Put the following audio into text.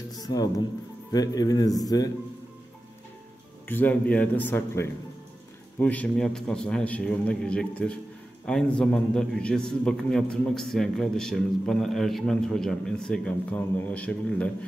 Çıktısını alın ve evinizde güzel bir yerde saklayın. Bu işlemi yaptıktan sonra her şey yoluna girecektir. Aynı zamanda ücretsiz bakım yaptırmak isteyen kardeşlerimiz bana Ercüment Hocam Instagram kanalına ulaşabilirler.